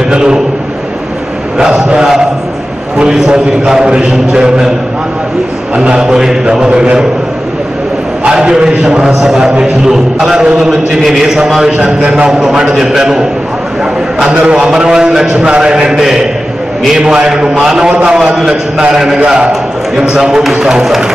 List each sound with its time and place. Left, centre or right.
0.1 s a sound: centre
1.6 s mantra: centre
3.0 s a man's voice: centre
5.8 s a man's voice: right
8.3 s a man's voice: right
8.8 s a man's voice: centre
11.1 s a man's voice: centre
12.0 s a man's voice: right
12.3 s a man's voice: centre
14.5 s a man's voice: right
17.3 s a man's voice: centre
18.1 s a man's voice: centre
20.0 s a man's voice: centre